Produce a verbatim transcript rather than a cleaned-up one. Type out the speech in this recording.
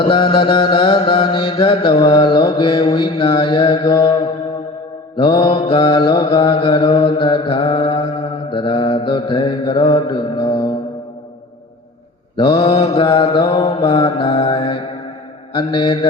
တတတတတနိထတဝလောကေဝိနာယကောလောကလောကကရောတထာတရာသုထိကရောတုနောလောကသုံးပါး၌အနေတ